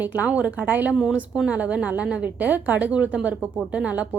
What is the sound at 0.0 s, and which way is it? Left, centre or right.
A woman's voice, right.